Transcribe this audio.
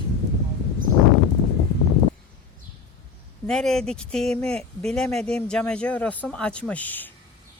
Nereye diktiğimi bilemediğim Cameceros'um açmış.